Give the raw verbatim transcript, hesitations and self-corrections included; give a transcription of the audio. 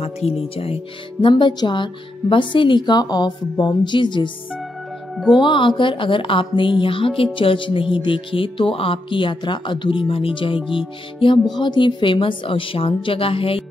साथ ही ले जाए। नंबर चार, basilica of Bom Jesus. Goa आकर अगर आपने यहाँ के चर्च नहीं देखे तो आपकी यात्रा अधूरी मानी जाएगी। यह बहुत ही फेमस और शांत जगह है।